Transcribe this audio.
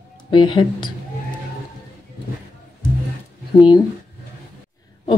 1 2.